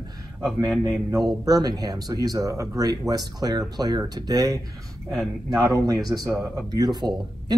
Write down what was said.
Of a man named Noel Birmingham. So he's a great West Clare player today. And not only is this a beautiful